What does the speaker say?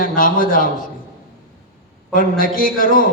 નામ જ આવશે. પણ નક્કી કરો.